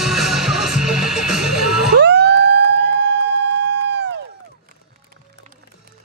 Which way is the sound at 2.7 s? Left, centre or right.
Left.